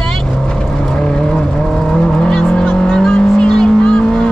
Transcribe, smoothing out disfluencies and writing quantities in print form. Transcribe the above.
Raz, dwa, prawa, etapa.